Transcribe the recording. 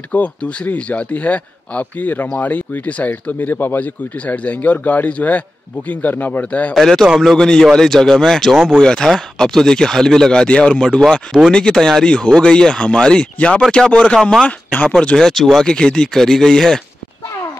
को, दूसरी जाती है आपकी रमाड़ी क्वीटी साइड। तो मेरे पापा जी क्वीटी साइड जाएंगे और गाड़ी जो है बुकिंग करना पड़ता है। पहले तो हम लोगों ने ये वाली जगह में जौ बोया था, अब तो देखिए हल भी लगा दिया और मडुआ बोने की तैयारी हो गई है हमारी। यहाँ पर क्या बो रखा अम्मा? यहाँ पर जो है चूहा की खेती करी गई है।